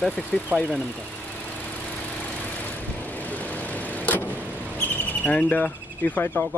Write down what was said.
है 65 Nm का। And if I talk